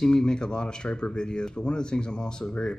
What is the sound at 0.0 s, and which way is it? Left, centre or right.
Speech, centre.